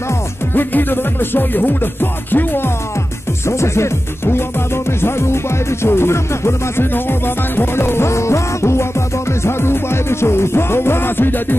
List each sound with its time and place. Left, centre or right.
0.6 s music: left
3.4 s music: left